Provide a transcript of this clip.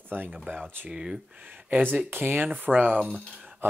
thing about you as it can from